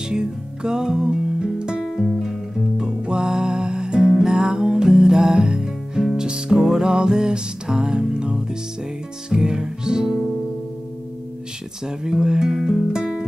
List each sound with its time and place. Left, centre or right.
0.1 s music: right
2.0 s music: centre
2.8 s music: right
11.8 s music: centre